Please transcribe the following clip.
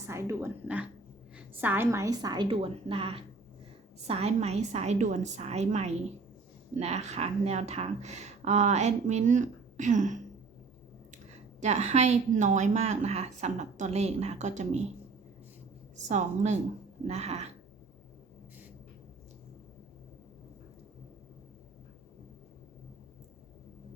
สายด่วนนะ สายไหมสายด่วนนะคะ สายไหมสายด่วนสายใหม่ นะคะ แนวทาง แอดมิน จะให้น้อยมากนะคะสำหรับตัวเลขนะคะก็จะมี 2 1 นะคะ